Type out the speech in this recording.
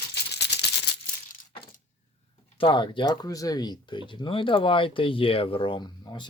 Так, дякую за відповідь. Ну і давайте євро. Ось.